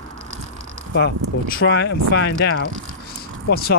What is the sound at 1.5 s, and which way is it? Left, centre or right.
Speech, left.